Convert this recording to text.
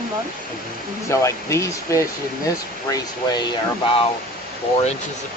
So like these fish in this raceway are about 4 inches.